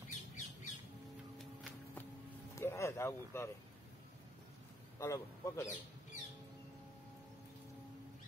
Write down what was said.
ક્યાં જાવું તારે? હાલો, પકડ, હાલો.